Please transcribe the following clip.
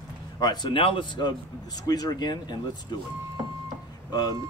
All right, so now let's squeeze her again and let's do it.